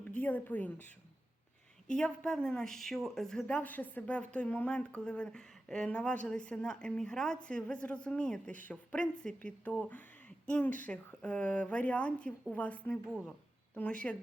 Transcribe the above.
Діяли по-іншому. І я впевнена, що, згадавши себе в той момент, коли ви наважилися на еміграцію, ви зрозумієте, що в принципі то інших варіантів у вас не було. Тому що